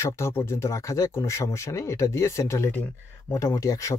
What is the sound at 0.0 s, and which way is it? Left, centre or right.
Speech, left.